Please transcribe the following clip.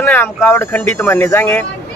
हम कावड़ खंडित माने जाएंगे।